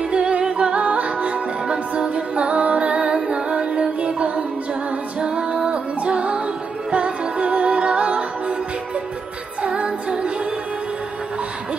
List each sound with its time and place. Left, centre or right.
0.1 s music: right
9.6 s music: right